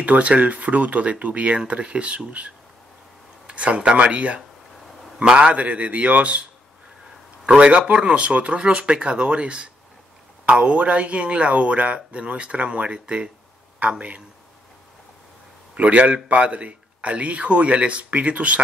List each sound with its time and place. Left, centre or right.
0.0 s a man's voice: right
7.4 s a man's voice: right
15.7 s a man's voice: right